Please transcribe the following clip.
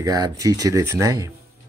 You gotta teach it its name.